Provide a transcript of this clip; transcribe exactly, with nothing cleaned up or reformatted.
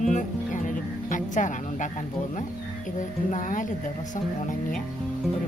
ഇന്ന് ഞാനൊരു അച്ചാറാണ് ഉണ്ടാക്കാൻ പോകുന്നത്. ഇത് നാല് ദിവസം ഉണങ്ങിയ ഒരു